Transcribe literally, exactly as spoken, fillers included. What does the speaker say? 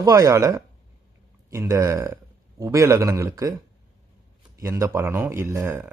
செவ்வாயால் இந்த உபய லக்னங்களுக்கு எந்த பலனும் இல்லை.